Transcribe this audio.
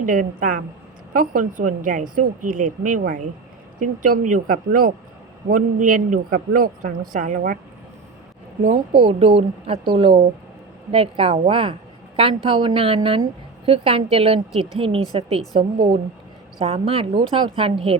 เดินตาม เพราะคนส่วนใหญ่สู้กิเลสไม่ไหว จึงจมอยู่กับโลก วนเวียนอยู่กับโลกสังสารวัฏ หลวงปู่ดูลย์ อตุโล ได้กล่าวว่า การภาวนานั้นคือการเจริญจิตให้มีสติสมบูรณ์ สามารถรู้เท่าทันเหตุ